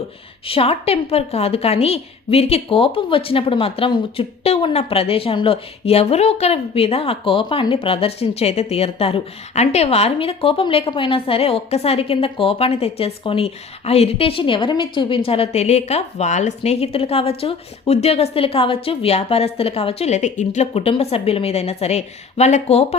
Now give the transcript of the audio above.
Short temper కాదు, కానీ వీరికి కోపం వచ్చినప్పుడు మాత్రం చుట్టూ ఉన్న ప్రదేశంలో ఎవరో ఒకరి మీద ఆ కోపాన్ని ప్రదర్శించి అయితే తీరుతారు. అంటే వారి మీద కోపం లేకపోయినా సరే ఒక్కసారి కింద కోపాన్ని తెచ్చేసుకొని ఆ ఇరిటేషన్ ఎవరి మీద చూపించాలో తెలియక వాళ్ళ స్నేహితులు కావచ్చు, ఉద్యోగస్తులు కావచ్చు, వ్యాపారస్తులు కావచ్చు, లేదా ఇంట్లో కుటుంబ సభ్యుల మీదైనా సరే వాళ్ళ కోపాన్ని.